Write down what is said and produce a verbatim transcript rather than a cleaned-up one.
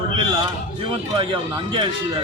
ಬಿಡಲಿಲ್ಲ, ಜೀವಂತವಾಗಿ ಅವನು ಹಂಗೆ ಅಳಿಸಿದ್ದಾರೆ.